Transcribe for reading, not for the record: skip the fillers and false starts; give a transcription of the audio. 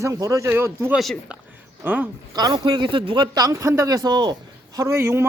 이상 벌어져요. 누가 까놓고 얘기해서 누가 땅 판다고 해서 하루에 6만.